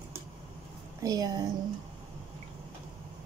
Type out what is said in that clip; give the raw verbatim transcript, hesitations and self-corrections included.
Ayan.